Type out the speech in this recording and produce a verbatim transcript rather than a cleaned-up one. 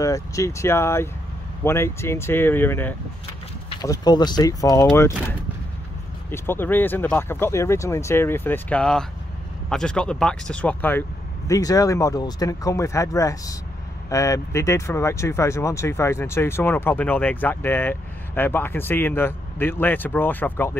The G T I one eighty interior in it. I'll just pull the seat forward. He's put the rears in the back. I've got the original interior for this car. I've just got the backs to swap out. These early models didn't come with headrests. Um, they did from about two thousand one, two thousand two. Someone will probably know the exact date, uh, but I can see in the, the later brochure I've got,